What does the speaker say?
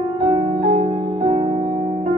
(no speech)